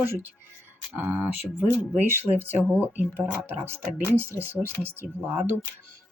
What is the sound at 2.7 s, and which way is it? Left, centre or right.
Speech, right.